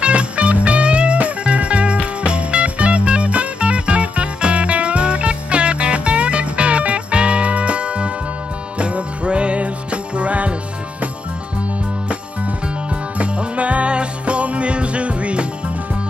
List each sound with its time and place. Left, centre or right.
0.0 s music: right
8.7 s jingle bell: right
12.1 s music: right